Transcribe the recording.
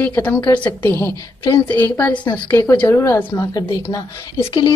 ही खत्म कर सकते हैं। फ्रेंड्स, एक बार इस नुस्खे को जरूर आजमा कर देखना। इसके लिए।